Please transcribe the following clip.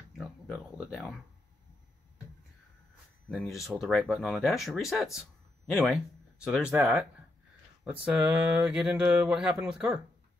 No, gotta hold it down. And then you just hold the right button on the dash, it resets. Anyway, so there's that. Let's get into what happened with the car.